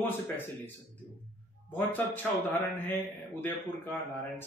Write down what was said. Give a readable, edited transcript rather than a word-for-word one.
से पैसे ले सकते हो। बहुत अच्छा उदाहरण है उदयपुर का नारायण।